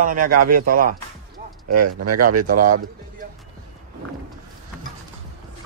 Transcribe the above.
Na minha gaveta lá. É, na minha gaveta lá. Abre.